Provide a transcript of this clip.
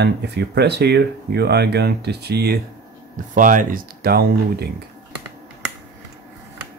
And if you press here, you are going to see the file is downloading.